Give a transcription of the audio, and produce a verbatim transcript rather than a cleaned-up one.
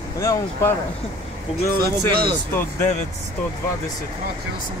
Pa nemamo para. Pogledali cene, sto devet, sto dvadeset. Brate, ja sam.